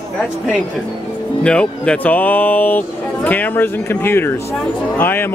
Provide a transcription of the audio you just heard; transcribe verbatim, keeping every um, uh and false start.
That's painted. Nope, that's all cameras and computers. I am.